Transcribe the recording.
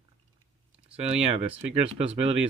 So yeah, this figure's posability